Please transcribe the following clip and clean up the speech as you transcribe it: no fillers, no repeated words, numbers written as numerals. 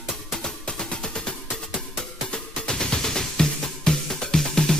(no speech)